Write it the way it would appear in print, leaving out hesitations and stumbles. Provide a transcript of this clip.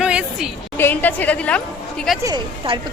এসছি, ট্রেনটা ছেড়ে দিলাম, ঠিক আছে? তারপর।